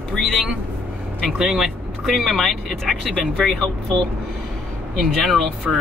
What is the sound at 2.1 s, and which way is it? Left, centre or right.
Speech, centre.